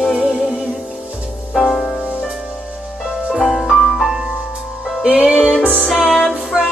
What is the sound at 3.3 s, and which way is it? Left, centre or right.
Music, centre.